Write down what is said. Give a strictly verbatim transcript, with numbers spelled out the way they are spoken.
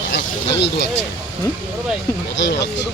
কথা বলতে পারছি না। কথা পারছি।